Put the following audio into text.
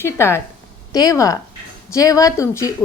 ताट तेव्हा जेव्हा तुमची.